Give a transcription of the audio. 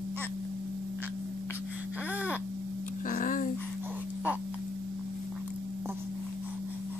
Hi.